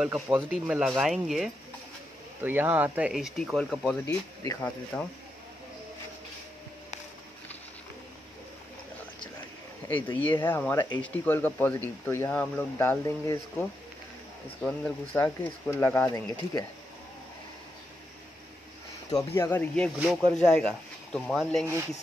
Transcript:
का पॉजिटिव में लगाएंगे तो यहाँ आता है HT coil का पॉजिटिव, दिखा देता हूँ। चला तो ये है हमारा HT coil का पॉजिटिव। तो यहाँ हम लोग डाल देंगे इसको अंदर घुसा के इसको लगा देंगे, ठीक है। तो अभी अगर ये ग्लो कर जाएगा तो मान लेंगे कि।